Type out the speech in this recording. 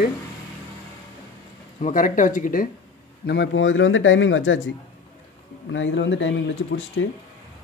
நம்ம கரெக்டாக வச்சுக்கிட்டு நம்ம இப்போ இதில் வந்து டைமிங் வச்சாச்சு. நான் இதில் வந்து டைமிங் வச்சு பிடிச்சிட்டு.